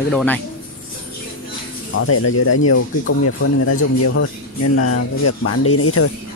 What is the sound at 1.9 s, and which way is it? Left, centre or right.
Speech, left.